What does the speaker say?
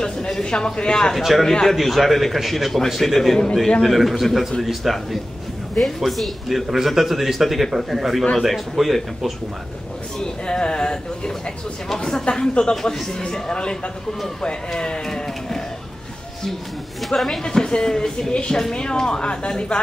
Se noi riusciamo a crearla. C'era l'idea di usare le cascine come sede delle rappresentanze degli stati. Poi, sì. Le rappresentanze degli stati che arrivano ad Expo, poi è un po' sfumata. Sì, devo dire, Expo si è mossa tanto dopo, si è rallentato comunque. Sicuramente, cioè, se si riesce almeno ad arrivare.